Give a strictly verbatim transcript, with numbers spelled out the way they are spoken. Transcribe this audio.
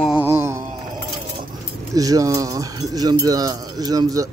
Jean, Jean, Jean, Jean.